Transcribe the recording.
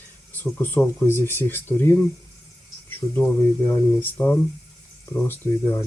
З фокусовкою зі всіх сторін. Чудовий ідеальний стан. Просто ідеальний.